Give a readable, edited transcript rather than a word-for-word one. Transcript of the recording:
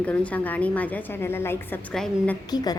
करून सांगा आणि माझ्या चॅनलला लाईक, सबस्क्राईब नक्की करा.